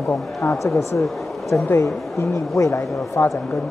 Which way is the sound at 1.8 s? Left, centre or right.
Left.